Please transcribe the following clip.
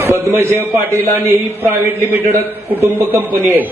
पद्मसिंह पाटील आणि ही private limited कुटुंब company आहे.